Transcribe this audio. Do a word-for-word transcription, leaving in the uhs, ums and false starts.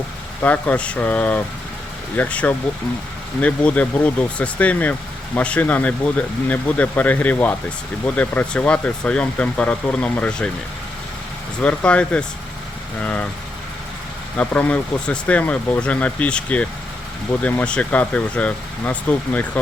Також, е, якщо бу- м, не буде бруду в системі, машина не буде, не буде перегріватись і буде працювати в своєму температурному режимі. Звертайтесь е, на промивку системи, бо вже на пічки будемо чекати вже наступних.